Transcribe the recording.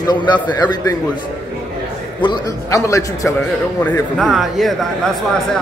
No nothing. Everything was. Well, I'm gonna let you tell it. I don't want to hear from you. Nah, yeah, that's why I say.